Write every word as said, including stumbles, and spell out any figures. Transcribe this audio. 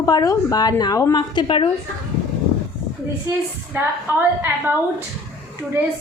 পারো বা নাও মাখতে পারো। This is the all about today's.